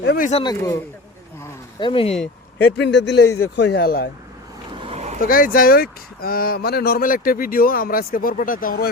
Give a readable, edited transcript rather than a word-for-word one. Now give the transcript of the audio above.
এমনি সার নাকবো এমনি হেডপিনটা দিলে এই যে খই হালায়। তো গাই যাই হোক, মানে নর্মাল একটা ভিডিও। আমরা আজকে বরপেটাতে আমার।